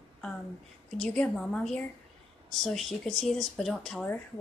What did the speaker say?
Could you get Mom out here so she could see this, but don't tell her?